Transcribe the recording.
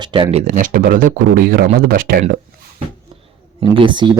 Stand ಇದೆ. Next ಬರೋದೇ ಕುರುಡಿ ಗ್ರಾಮದ ಬಸ್ ಸ್ಟ್ಯಾಂಡು. ಹಿಂಗೆ ಸೀದಾ.